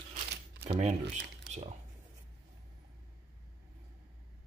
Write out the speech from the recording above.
Commanders. So.